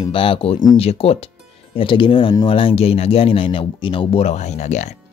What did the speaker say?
Nyumba yako nje kote. Inategemea unanunua rangi ya aina gani na ina ubora wa aina gani.